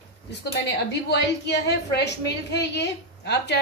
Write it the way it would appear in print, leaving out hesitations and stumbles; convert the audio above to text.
इसको मैंने अभी बॉईल किया है, फ्रेश मिल्क है ये। आप चाहे।